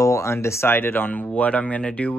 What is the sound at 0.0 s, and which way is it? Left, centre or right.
Speech, left.